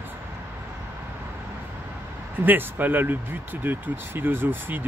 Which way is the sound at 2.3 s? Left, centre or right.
Right.